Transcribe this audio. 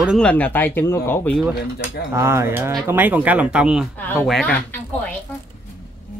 Đứng lên là tay chân của cổ bị. Trời ơi, có mấy con cá lòng tông khô quẹt à. Ăn khô quẹt.